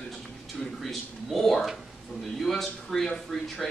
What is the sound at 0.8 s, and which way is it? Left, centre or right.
Speech, centre.